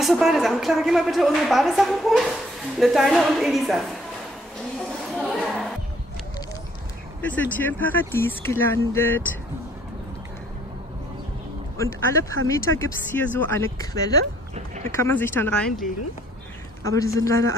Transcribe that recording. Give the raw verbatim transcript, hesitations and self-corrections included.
Achso, Badesachen. Clara, geh mal bitte unsere Badesachen holen. Ne, deine und Elisas. Wir sind hier im Paradies gelandet. Und alle paar Meter gibt es hier so eine Quelle. Da kann man sich dann reinlegen. Aber die sind leider